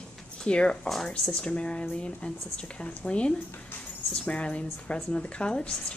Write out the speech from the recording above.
Here are Sister Mary Eileen and Sister Kathleen. Sister Mary Eileen is the president of the college. Sister